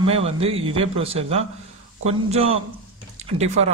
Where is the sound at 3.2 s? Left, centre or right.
Centre.